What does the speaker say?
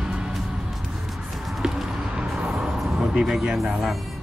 Bodi bagian dalam.